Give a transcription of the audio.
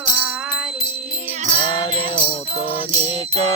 વારી. હારે હું તો નીકળ્યો.